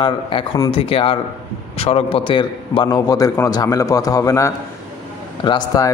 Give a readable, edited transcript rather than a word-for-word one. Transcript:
এখন থেকে আর সড়ক পথের বা নৌপথের কোনো ঝামেলা পোহাতে হবে না। রাস্তায়।